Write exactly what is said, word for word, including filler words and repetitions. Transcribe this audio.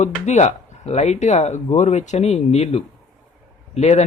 కొద్దిగా లైట్గా గోరువెచ్చని నీళ్ళు లేదంటే.